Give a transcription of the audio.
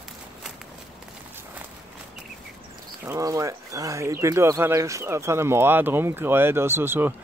Schauen wir mal, ich bin da auf einer Mauer drum gerollt, also so.